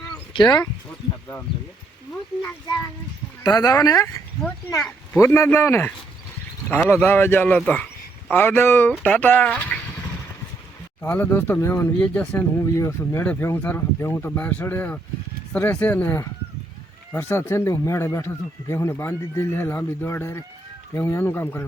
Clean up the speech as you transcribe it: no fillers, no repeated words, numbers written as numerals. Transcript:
ક્યાં? ભૂતનાથ જવાનું છે. તા જવાને? ભૂતનાથ. ભૂતનાથ જવાને? હાલો, જાવા ચાલો તો આવ દઉં, ટાટા. હાલો દોસ્તો, મહેમાન વીએ જશે ને હું વીયો છું મેળે. ભેહું સારું, ભેહું તો બહાર સડે સરે છે ને વરસાદ છે ને હું મેળે બેઠો છું. ભેહુંને બાંધી દીધી છે લાંબી દોડ. ભેહું એનું કામ કરે.